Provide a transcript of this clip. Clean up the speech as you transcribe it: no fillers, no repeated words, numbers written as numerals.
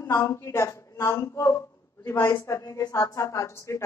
Noun को revise करने के साथ साथ आज उसके।